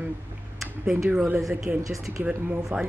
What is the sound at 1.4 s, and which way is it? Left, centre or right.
Speech, centre.